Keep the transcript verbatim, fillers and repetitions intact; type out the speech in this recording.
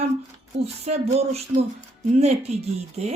У все борошно не підійде.